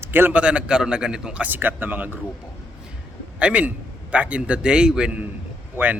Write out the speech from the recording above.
Kailan ba tayo nagkaroon na ganitong kasikat na mga grupo? I mean, back in the day when